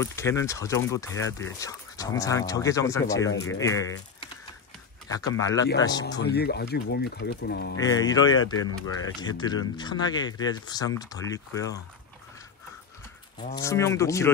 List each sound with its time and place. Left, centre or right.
0.0 s speech: centre
3.3 s speech: left
3.6 s speech: centre
5.3 s speech: centre
6.2 s speech: left
8.0 s speech: centre
13.6 s speech: centre